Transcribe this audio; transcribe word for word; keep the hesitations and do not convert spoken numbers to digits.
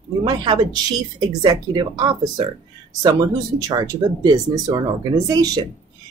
You might have a chief executive officer, someone who's in charge of a business or an organization.